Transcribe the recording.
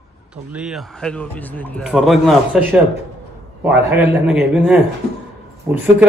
طبلية حلوة بإذن الله. اتفرجنا على الخشب وعلى الحاجة اللي إحنا جايبينها، والفكرة.